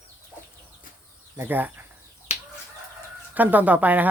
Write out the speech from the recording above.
แล้วก็ ขั้นตอนต่อไปนะครับ